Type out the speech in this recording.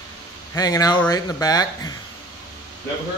Hanging out right in the back. Never heard.